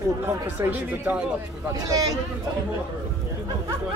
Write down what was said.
Conversations and dialogues we've had today.